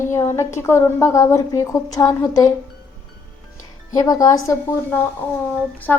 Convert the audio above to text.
नक्की करून बघा, बर्फी खूप छान होते. हे बघा, असं पूर्ण.